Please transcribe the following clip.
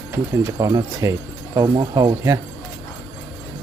Muab cov ntsis qos no txhem tau muab hau thiab.